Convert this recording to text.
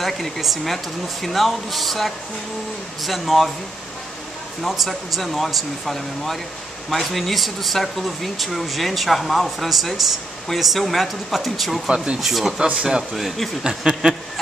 Técnica, esse método, no final do século XIX, final do século XIX, se não me falha a memória, mas no início do século XX, o Eugène Charmat, o francês, conheceu o método e patenteou. Patenteou, tá certo ele. Enfim.